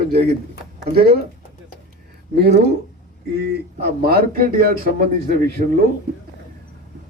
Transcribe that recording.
జరిగింది, అంతే కదా? మీరు ఆ మార్కెట్ యార్డ్ సంబంధించిన విషయంలో.